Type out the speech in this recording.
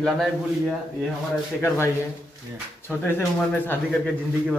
मिलाना ही भूल गया। ये हमारा शेखर भाई है, छोटे से उम्र में शादी करके जिंदगी।